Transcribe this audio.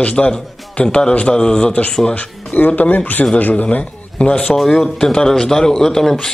Ajudar, tentar ajudar as outras pessoas. Eu também preciso de ajuda, não é? Não é só eu tentar ajudar, eu também preciso.